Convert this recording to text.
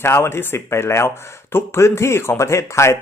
ช้าวันที่ 10 ไปแล้ว ทุกพื้นที่ของประเทศไทย